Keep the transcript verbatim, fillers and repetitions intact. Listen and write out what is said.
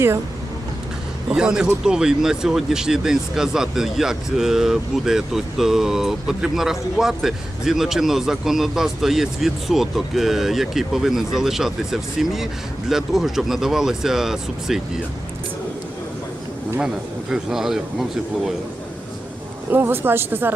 Я не готовий на сьогоднішній день сказати, як е, буде, тобто потрібно рахувати. Згідно чинного законодавства є відсоток, е, який повинен залишатися в сім'ї для того, щоб надавалася субсидія. На мене, ну, звісно, на всі впливає. Ну, ви сплачуєте зараз.